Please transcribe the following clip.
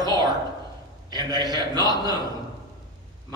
Heart, and they have not known.